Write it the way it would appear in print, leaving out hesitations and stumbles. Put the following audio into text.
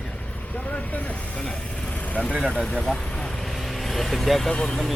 2.5 kilo കേട്ടോ ചേട്ടാ. സിദ്ധിയാക്ക കൊടുത്ത.